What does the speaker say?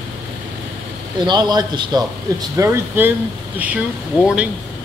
And I like this stuff. It's very thin to shoot, warning.